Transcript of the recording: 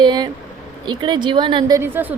इकडे जीवा नंदिनीचा.